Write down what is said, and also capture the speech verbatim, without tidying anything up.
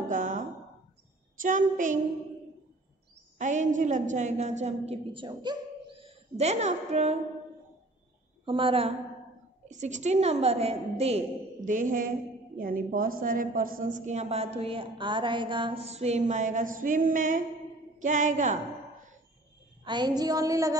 होगा jumping, I N G लग जाएगा जंप के पीछे। Okay, then after हमारा सिक्सटीन नंबर है दे। दे है यानी बहुत सारे पर्सन्स की यहाँ बात हुई है, आर आएगा, स्विम आएगा। स्विम में क्या आएगा? I N G only लगा।